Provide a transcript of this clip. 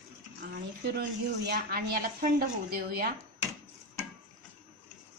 आणि फिरून घेऊया आणि याला थंड होऊ देऊया.